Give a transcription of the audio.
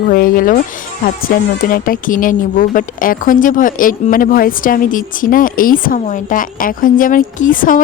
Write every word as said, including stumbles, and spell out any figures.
হয়ে গেলেও ভাবছিলাম নতুন একটা কিনে নিব, বাট এখন যে মানে ভয়েসটা আমি দিচ্ছি না, এই সময়টা এখন যে আমার কী সময়।